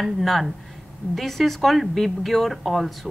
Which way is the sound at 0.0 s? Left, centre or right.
Centre.